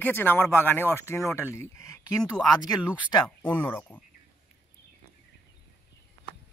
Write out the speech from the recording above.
দেখেছেন আমার বাগানে Australian water lily, কিন্তু আজকের লুকসটা অন্যরকম।